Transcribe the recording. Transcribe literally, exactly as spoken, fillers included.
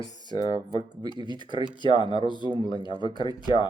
Відкриття, нарозумлення, викриття.